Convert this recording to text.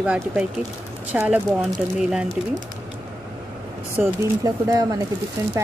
వాటిపైకి చాలా బాగుంటుంది ఇలాంటివి. సో దీంట్లో కూడా మనకి డిఫరెంట్.